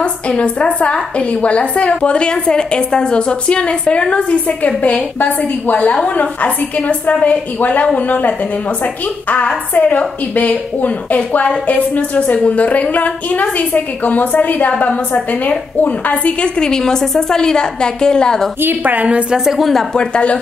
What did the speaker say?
En nuestra A el igual a 0. Podrían ser estas dos opciones, pero nos dice que B va a ser igual a 1, así que nuestra B igual a 1 la tenemos aquí, A 0 y B 1, el cual es nuestro segundo renglón, y nos dice que como salida vamos a tener 1, así que escribimos esa salida de aquel lado. Y para nuestra segunda puerta lógica